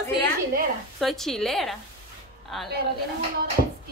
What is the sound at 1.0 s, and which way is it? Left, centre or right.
A woman's voice, centre.